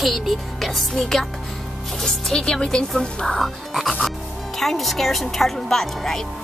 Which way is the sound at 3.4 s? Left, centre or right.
Centre.